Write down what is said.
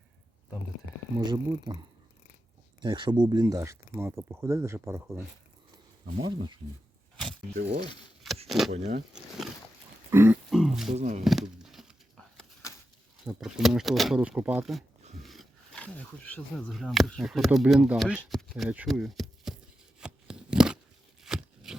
Там, де ти. Може бути. А якщо був бліндаж, то можна то походити ще пару хвилин. А можна чи ні? Ти о, щупа, ні? Хто знає, тут Це пропонуєш того що розкопати? Я хочу ще знизу глянути, що Якщо то бліндаж, то я чую.